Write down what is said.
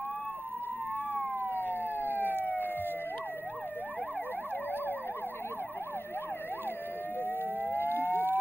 (no speech)